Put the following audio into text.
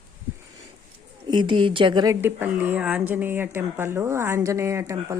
ఇది జగరెడ్డిపల్లి Anjaneya temple. Anjaneya temple.